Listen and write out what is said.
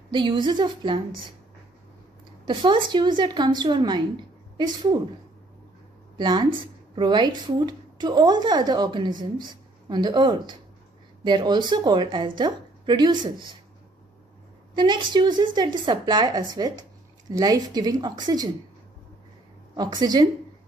The uses of plants. The first use that comes to our mind is food. Plants provide food to all the other organisms on the earth. They are also called as the producers. The next use is that they supply us with life-giving oxygen. Oxygen